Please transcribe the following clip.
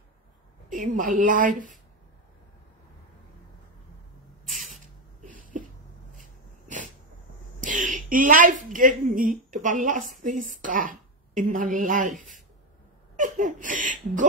In my life. Life gave me everlasting scar in my life. God.